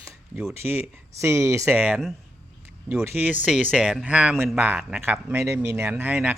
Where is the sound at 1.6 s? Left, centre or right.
Right.